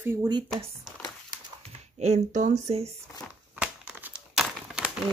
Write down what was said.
Figuritas. Entonces,